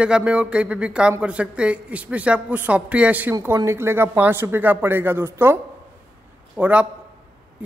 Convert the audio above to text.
जगह में और कहीं पे भी काम कर सकते हैं। इसमें से आपको softy ice cream कौन निकलेगा, 5 रुपये का पड़ेगा दोस्तों। और आप।